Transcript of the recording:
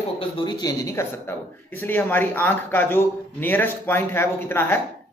Focus दूरी change नहीं कर सकता वो। इसलिए हमारी आंख का जो नियरेस्ट पॉइंट है वो कितना है?